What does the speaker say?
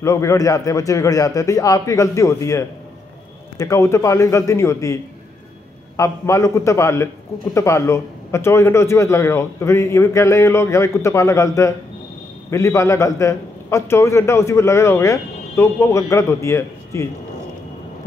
लोग बिगड़ जाते हैं, बच्चे बिगड़ जाते हैं, तो ये आपकी गलती होती है, ये कबूतर पालने की गलती नहीं होती। आप मान लो कुत्ता पाल लो और 24 घंटे उसी पर लगे रहो, तो फिर ये भी कह लेंगे लोग भाई कुत्ता पालना गलत है, बिल्ली पालना गलत है, और 24 घंटा उसी पर लगे रहोगे तो वो गलत होती है चीज़।